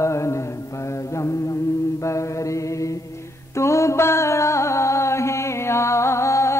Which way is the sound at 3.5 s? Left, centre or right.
Left.